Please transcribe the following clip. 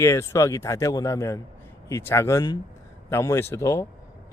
이게 수확이 다 되고 나면 이 작은 나무에서도.